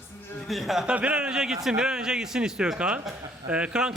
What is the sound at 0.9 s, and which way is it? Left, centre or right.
A man's voice, centre.